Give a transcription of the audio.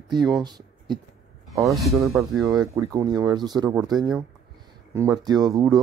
Y ahora sí con el partido de Curicó Unido versus Cerro Porteño, un partido duro.